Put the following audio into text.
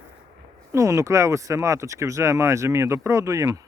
Ну, нуклеуси маточки вже майже ми допродуємо.